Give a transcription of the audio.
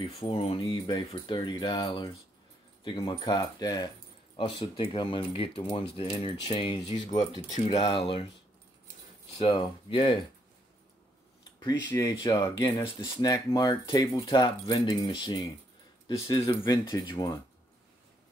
Before on eBay for $30. I think I'm gonna cop that. Also think I'm gonna get the ones to interchange. These go up to $2. So yeah. Appreciate y'all. Again, that's the Snackmart tabletop vending machine. This is a vintage one.